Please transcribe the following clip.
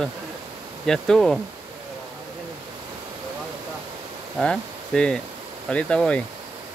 Ya estuvo. ¿Ah? Sí, ahorita voy.